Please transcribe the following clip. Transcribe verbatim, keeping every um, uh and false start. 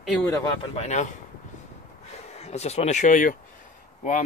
It would have happened by now. I just want to show you what I'm